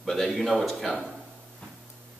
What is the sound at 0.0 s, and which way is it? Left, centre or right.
A man's voice, centre.